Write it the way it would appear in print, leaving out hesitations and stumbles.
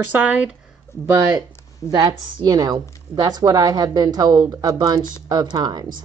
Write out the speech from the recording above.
Side, but that's, you know, that's what I have been told a bunch of times.